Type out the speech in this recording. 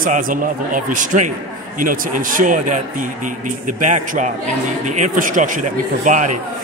A level of restraint, you know, to ensure that the backdrop and the infrastructure that we provided.